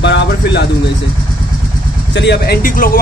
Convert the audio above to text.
बराबर फिर ला दूंगा इसे। चलिए अब एंटी क्लॉक।